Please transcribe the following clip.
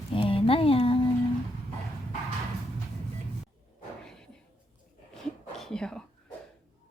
예나야. 귀여워.